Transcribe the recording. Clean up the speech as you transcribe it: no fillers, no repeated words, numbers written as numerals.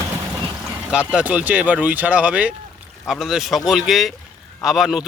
কাতলা চলছে, এবার রুই ছাড়া হবে। আপনাদের সকলকে আবার নতুন।